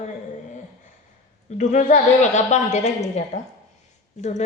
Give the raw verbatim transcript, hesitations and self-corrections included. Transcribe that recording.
धुणं झालंय बघा, भांडे राहिले आता धुणं.